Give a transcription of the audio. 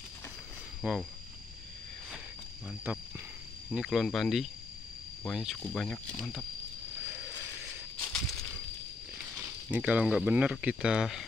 Wow, mantap. Ini klon pandi, buahnya cukup banyak, mantap. Ini kalau nggak benar kita